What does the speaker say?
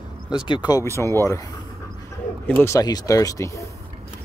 Let's give Kobe some water. He looks like he's thirsty.